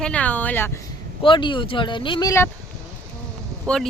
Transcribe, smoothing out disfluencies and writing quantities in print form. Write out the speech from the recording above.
એના ઓલા કોડિયું જડે નહીં મિલાપ કોડી.